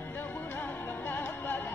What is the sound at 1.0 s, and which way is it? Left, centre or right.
Music, left.